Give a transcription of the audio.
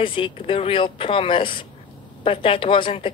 Isaac the real promise, but that wasn't the